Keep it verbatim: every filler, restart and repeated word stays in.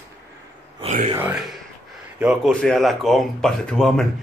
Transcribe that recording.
Ai ai. Joku siellä komppas, että huomenna.